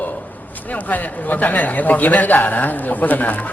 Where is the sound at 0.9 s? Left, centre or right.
Left.